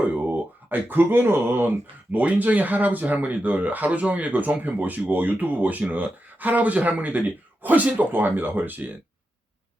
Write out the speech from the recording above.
아니, 그거는 노인정의 할아버지 할머니들 하루 종일 그 종편 보시고 유튜브 보시는 할아버지 할머니들이 훨씬 똑똑합니다. 훨씬.